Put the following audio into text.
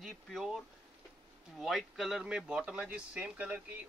जी pure white colour में bottom है जी, same colour की।